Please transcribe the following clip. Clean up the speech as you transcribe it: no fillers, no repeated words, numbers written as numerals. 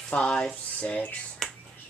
5, 6.